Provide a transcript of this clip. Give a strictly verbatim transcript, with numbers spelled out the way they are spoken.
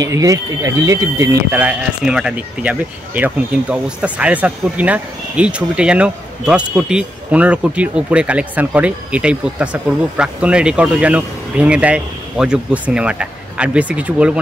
রিলেটিভদের নিয়ে তারা সিনেমাটা দেখতে যাবে, এরকম কিন্তু অবস্থা। সাড়ে সাত কোটি না, এই ছবিটা যেন দশ কোটি পনেরো কোটির ওপরে কালেকশান করে, এটাই প্রত্যাশা করব। প্রাক্তনের রেকর্ডও যেন ভেঙে দেয় অযোগ্য সিনেমাটা। আর বেশি কিছু বলবো।